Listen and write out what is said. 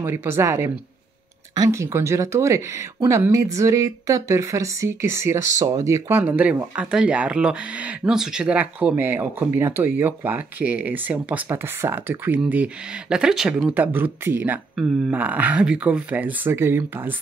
Riposare anche in congelatore una mezz'oretta per far sì che si rassodi, e quando andremo a tagliarlo non succederà come ho combinato io qua, che si è un po' spatassato e quindi la treccia è venuta bruttina, ma vi confesso che l'impasto